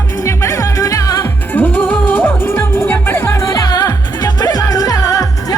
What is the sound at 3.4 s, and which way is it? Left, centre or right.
Music, left.